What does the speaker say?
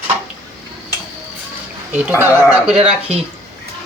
এইটুকু আলাদা করে রাখি।